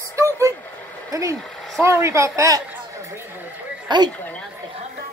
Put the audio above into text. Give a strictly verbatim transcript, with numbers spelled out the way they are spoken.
Stupid! I mean, sorry about that. Hey.